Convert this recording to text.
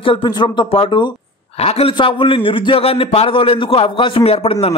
కల్పించడంతో పాటు ఆకలి చావుల్ని, నిరుద్యోగాన్ని పారదోలేందుకు అవకాశం ఏర్పడిందన్నారు.